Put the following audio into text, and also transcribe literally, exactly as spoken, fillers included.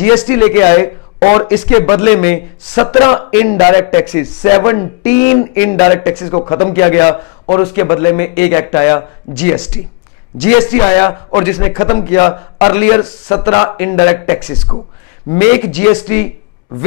G S T लेके आए और इसके बदले में सत्रह indirect taxes, सत्रह इनडायरेक्ट टैक्सेस को खत्म किया गया और उसके बदले में एक एक्ट आया G S T. G S T आया और जिसने खत्म किया अर्लियर सत्रह इनडायरेक्ट टैक्सेस को। Make G S T.